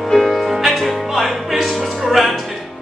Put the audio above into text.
And if my wish was granted,